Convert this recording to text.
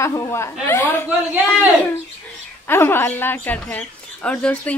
हुआ? अब हल्ला कर रहे हैं। और दोस्तों।